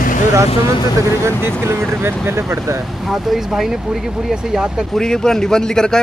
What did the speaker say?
जो राजसमंद से तकरीबन 30 किलोमीटर पहले पड़ता है। हाँ, तो इस भाई ने पूरी की पूरी ऐसे याद कर पूरी की पूरा निबंध लिख रखा है।